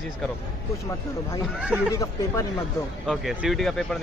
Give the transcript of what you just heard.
चीज़ करो। कुछ मत करो भाई, सीयूईटी का पेपर ही मत दो। ओके, सीयूईटी का पेपर।